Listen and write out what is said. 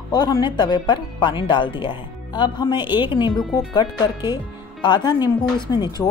और हमने तवे पर पानी डाल दिया है। अब हमें एक नींबू को कट करके आधा नींबू इसमें निचोड़।